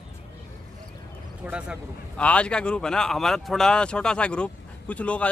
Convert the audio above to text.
थोड़ा सा ग्रुप आज का ग्रुप है ना हमारा, थोड़ा छोटा सा ग्रुप। कुछ लोग।